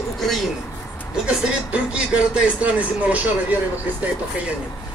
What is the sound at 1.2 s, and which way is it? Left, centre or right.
Speech, centre.